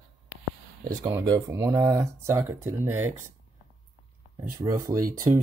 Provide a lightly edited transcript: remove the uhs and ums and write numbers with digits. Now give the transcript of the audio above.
It's going to go from one eye socket to the next. It's roughly 2